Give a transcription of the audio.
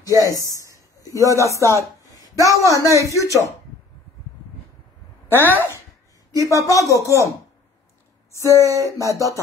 Yes, you understand? That one now in future. Eh? The papa go come. Say, my daughter.